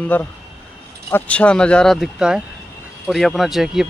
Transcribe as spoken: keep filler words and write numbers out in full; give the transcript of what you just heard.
अंदर अच्छा नज़ारा दिखता है। और ये अपना चेकिए।